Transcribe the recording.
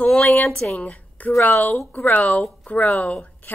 Planting. Grow, grow, grow.